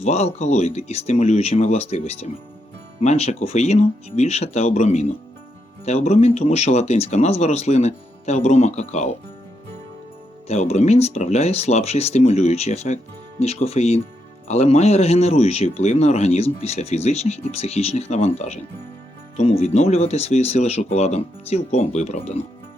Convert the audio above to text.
Два алкалоїди із стимулюючими властивостями: менше кофеїну і більше теоброміну. Теобромін, тому що латинська назва рослини теоброма какао. Теобромін справляє слабший стимулюючий ефект, ніж кофеїн, але має регенеруючий вплив на організм після фізичних і психічних навантажень. Тому відновлювати свої сили шоколадом цілком виправдано.